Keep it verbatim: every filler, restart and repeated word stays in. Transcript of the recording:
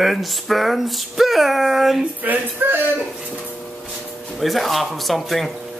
Spin, spin, spin! Spin, spin! Wait, is that off of something?